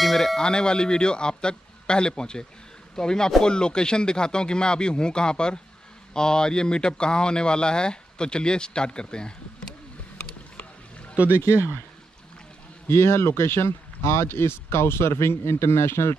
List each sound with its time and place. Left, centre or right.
0.0 s a sound: centre
0.4 s speech: left
11.2 s speech: right
12.8 s speech: left